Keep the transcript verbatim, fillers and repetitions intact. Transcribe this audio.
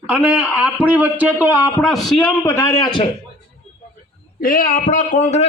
અને આપણી વચ્ચે તો આપણા સીએમ પધાર્યા છે. એ આપણા કોંગ્રેસ.